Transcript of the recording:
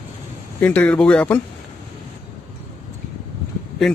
Interior बघूया आपण.